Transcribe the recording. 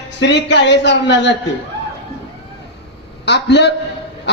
श्री काळे सरांना जाते. आपल्या.